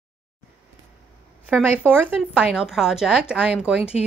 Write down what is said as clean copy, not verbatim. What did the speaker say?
For my fourth and final project, I am going to